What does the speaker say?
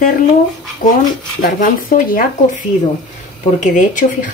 Hacerlo con garbanzo ya cocido, porque de hecho, fijaos.